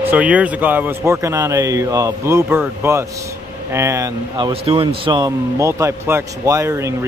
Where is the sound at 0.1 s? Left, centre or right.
Centre.